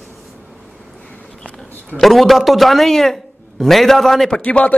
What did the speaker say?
और वो दांत तो जाने ही है, नए दांत आने पक्की बात है।